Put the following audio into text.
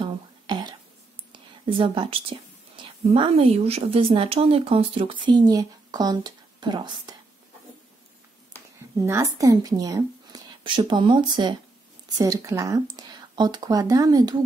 R. Zobaczcie, mamy już wyznaczony konstrukcyjnie kąt prosty. Następnie przy pomocy cyrkla odkładamy długą